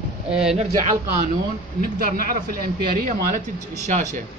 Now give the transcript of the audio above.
نرجع على القانون، نقدر نعرف الامبيريه مالت الشاشة.